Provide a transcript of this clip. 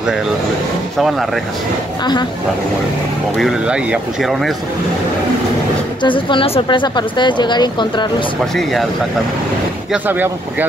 Estaban las rejas. Ajá. Movibles, y ya pusieron esto. Entonces fue una sorpresa para ustedes llegar y encontrarlos. Pues sí, ya exactamente. Ya sabíamos porque ya